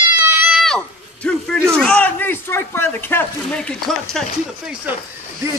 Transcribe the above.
Two finishes. Oh, knee strike by the captain, making contact to the face of the